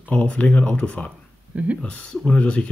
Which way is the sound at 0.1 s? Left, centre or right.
Left.